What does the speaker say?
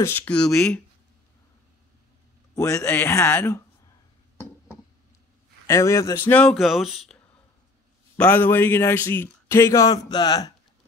Scooby with a hat. And we have the Snow Ghost. By the way, you can actually take off the